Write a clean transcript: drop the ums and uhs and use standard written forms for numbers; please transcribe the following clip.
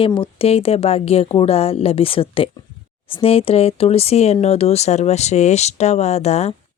ಮುತ್ತೈದೆ ಭಾಗ್ಯ ಕೂಡ ಲಭಿಸುತ್ತೆ. ಸ್ನೇಹಿತರೆ, ತುಳಸಿ ಅನ್ನೋದು ಸರ್ವಶ್ರೇಷ್ಠವಾದ.